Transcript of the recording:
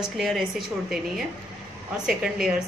First layer ऐसे छोड़ देनी है और सेकंड लेयर।